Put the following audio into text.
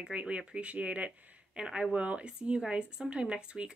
I greatly appreciate it. And I will see you guys sometime next week.